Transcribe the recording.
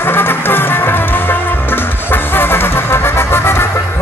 (no speech)